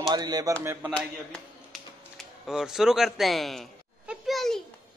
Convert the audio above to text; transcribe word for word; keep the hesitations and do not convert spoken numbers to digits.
हमारी labour map बनाएगी अभी और शुरू करते हैं।